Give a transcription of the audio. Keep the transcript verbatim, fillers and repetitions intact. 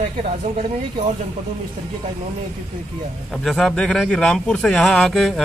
कि आजमगढ़ में ही कि और जनपदों में इस तरीके का इन्होंने किया है। अब जैसा आप देख रहे हैं कि रामपुर से यहाँ आके।